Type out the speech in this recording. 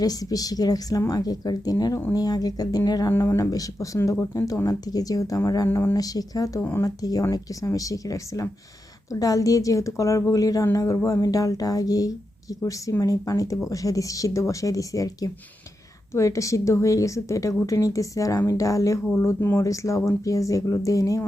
Recipe শিখে রাখছিলাম আগেকার দিনের। উনি আগেকার দিনের রান্নাবান্না বেশি পছন্দ করতেন, তো ওনার থেকে যেহেতু আমার রান্নাবান্না শেখা, তো ওনার থেকে অনেক কিছু আমি শিখে রাখছিলাম। তো ডাল দিয়ে যেহেতু কলার বগলি রান্না করবো, আমি ডালটা আগেই কী করছি মানে পানিতে বসাই দিছি, সিদ্ধ বসাই দিছি আর কি। তো এটা সিদ্ধ হয়ে গেছে, তো এটা ঘুটে নিতেছে। আর আমি ডালে হলুদ, মরিচ, লবণ, পেঁয়াজ এগুলো দিয়ে নিই।